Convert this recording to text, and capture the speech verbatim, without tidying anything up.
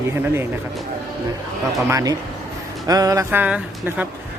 แค่นั้นเองนะครับผมนะก็ประมาณนี้ เออราคานะครับ